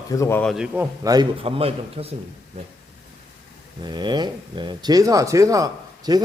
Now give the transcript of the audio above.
계속 와가지고 라이브 간만에 좀 켰습니다. 네. 네. 네. 제사.